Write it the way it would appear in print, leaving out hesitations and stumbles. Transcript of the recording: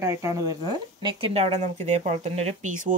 ആയിട്ടാണ് വരുന്നത്. നെക്കിന്റെ അവിടെ നമുക്ക് ഇതേപോലെ തന്നെ ഒരു പീസ്.